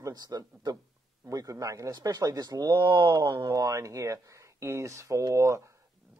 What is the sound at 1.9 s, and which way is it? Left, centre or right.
Speech, right.